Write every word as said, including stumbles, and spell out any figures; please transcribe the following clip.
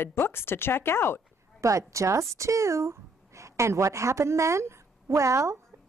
Books to check out. But just two. And what happened then? Well,